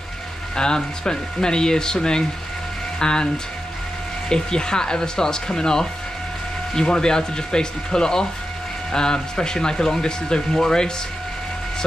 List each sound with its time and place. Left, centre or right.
0.6 s speech: centre
4.3 s speech: centre